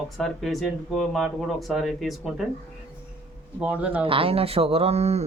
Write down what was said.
ఒకసారి పేషెంట్ మాట కూడా ఒకసారి తీసుకుంటే బాగుంటుంది నా ఆయన షుగర్.